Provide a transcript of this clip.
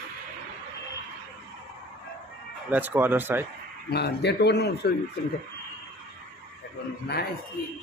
Let's go other side. That one also you can take. That one nicely.